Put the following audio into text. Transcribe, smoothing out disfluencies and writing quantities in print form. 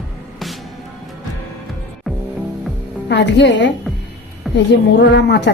আজকে এই যে মোরলা মাছ।